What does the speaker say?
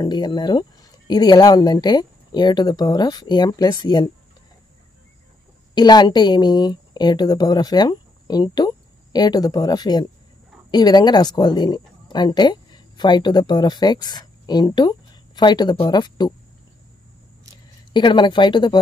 అన్నారు. ఇది ఎలా ఉందంటే a to the power of m plus n. ఇలా అంటే ఏమి? A to the power of m into a to the power of n. ఈ విధంగా రాసుకోవాలి దీన్ని. అంటే 5 to the power of x into 5 to the power of 2. ఇక్కడ మనకు 5 to the power